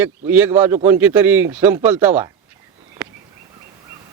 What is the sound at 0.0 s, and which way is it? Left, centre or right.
Speech, centre.